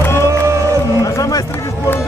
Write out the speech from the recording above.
Așa mai strigă și.